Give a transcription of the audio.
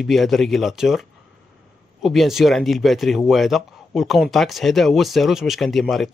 به هذا ال régulateur. و bien sûr عندي ال batterie هو هذا، وال contact هذا هو الساروت باش كنديماري.